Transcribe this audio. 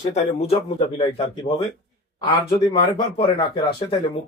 তাহলে মুজাফ মুজাফ ইলাইহি তারকিব হবে, আর যদি মারেফার পরে নাকেরা আসে তাহলে।